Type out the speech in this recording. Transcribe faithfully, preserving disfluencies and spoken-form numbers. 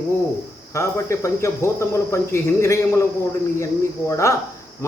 కాబట్టి పంచభూతములు, పంచ ఇంద్రియములు కూడా ఇవన్నీ కూడా.